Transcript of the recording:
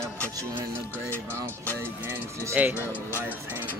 Put you in the grave, I don't play games. This Hey. is real life, ain't.